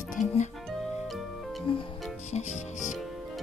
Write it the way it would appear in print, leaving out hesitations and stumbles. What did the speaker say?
てんな。うん、シャシャシャ。